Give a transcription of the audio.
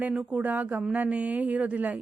ಕೂಡ ಗಮನನೇ ಇರೋದಿಲ್ಲ.